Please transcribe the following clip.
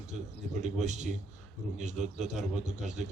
Niepodległości również dotarło do każdego.